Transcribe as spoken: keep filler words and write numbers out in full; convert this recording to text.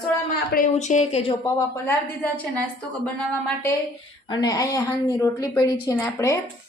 રસોડામાં આપણે એવું છે કે જો પૌવા પલાળી દીધા છે નાસ્તો બનાવવા માટે અને અહીંયા હાંજની રોટલી પડી છે અને આપણે.